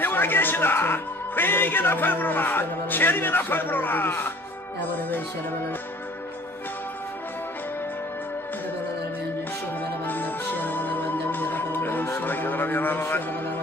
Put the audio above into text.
와 계시다. 회개 나팔 불어라. 재림의 나팔 불어라.